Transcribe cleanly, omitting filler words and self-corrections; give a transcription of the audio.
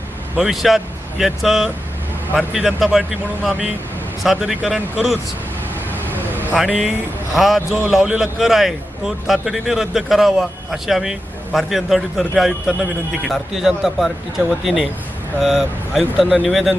भविष्यात याचं भारतीय जनता पार्टी म्हणून आम्ही सादरीकरण करूच आणि हा जो लावलेला कर आहे तो तातडीने रद्द करावा अशी आम्ही भारतीय जनता पार्टीतर्फे आयुक्तांना विनंती केली. भारतीय जनता पार्टीच्या वतीने आयुक्तांना निवेदन.